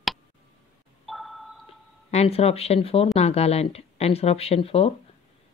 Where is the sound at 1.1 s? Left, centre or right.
Centre.